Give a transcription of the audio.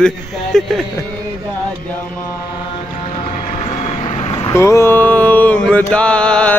ओ।